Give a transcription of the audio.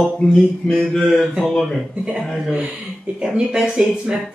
Niet meer volgen, eigenlijk. Ik heb niet per se iets met